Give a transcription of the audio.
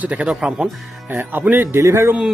তেখেতৰ ফাৰ্মখন। আপুনি ডেলিভাৰী ৰুম।